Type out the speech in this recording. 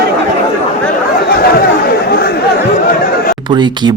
এরপরে কি।